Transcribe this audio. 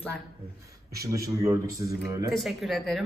Işıl ışıl gördük sizi böyle. Teşekkür ederim.